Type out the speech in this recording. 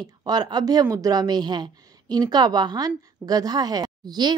और अभय मुद्रा में हैं। इनका वाहन गधा है। ये।